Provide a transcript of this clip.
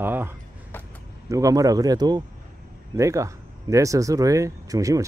누가 뭐라 그래도 내가 내 스스로의 중심을.